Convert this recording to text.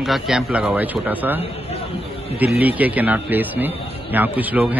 का कैंप लगा हुआ है छोटा सा दिल्ली के कैनाट प्लेस में। यहाँ कुछ लोग हैं।